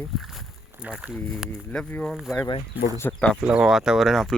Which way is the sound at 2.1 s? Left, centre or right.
Centre.